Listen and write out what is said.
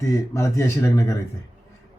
मला तिच्याशी लग्न करायचं आहे.